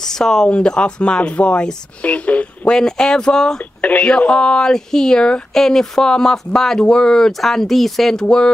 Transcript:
Sound of my voice. Whenever you all hear any form of bad words, indecent words,